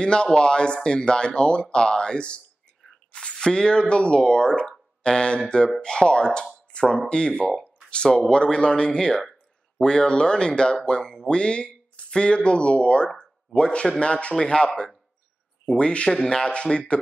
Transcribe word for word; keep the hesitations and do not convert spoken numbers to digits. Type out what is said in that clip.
Be not wise in thine own eyes. Fear the Lord and depart from evil. So what are we learning here? We are learning that when we fear the Lord, what should naturally happen? We should naturally